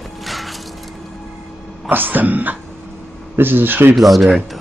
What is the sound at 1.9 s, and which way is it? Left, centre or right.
A man's voice, right.